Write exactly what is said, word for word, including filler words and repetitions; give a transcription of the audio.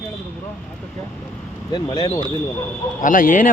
ಏನು ಮಳೆಯನ್ನು ಹೊಡೆದಿಲ್ವಲ್ಲ? ಅಲ್ಲ, ಏನೇ.